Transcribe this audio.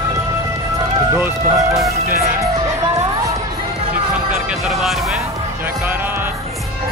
तो दोस्तों हम पहुंच चुके हैं शिव शंकर के दरबार में। जयकारा।